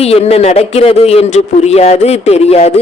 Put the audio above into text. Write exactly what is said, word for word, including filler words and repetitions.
என்ன நடக்கிறது என்று புரியாது, தெரியாது.